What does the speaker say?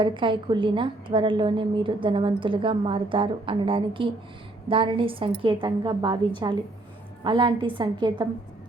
కొబ్బరికాయ కుళ్ళినా త్వరలోనే మీరు ధనవంతులుగా మారుతారు అనడానికి దానిని సంకేతంగా భావించాలి. అలాంటి సంకేతం.